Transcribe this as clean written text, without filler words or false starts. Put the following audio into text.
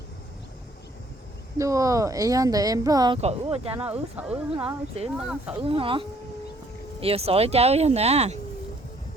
Đua ấy anh để em lo có ư cha nó ư sợ nó chỉ nó sợ nó. Giờ sợ cháu vậy nè.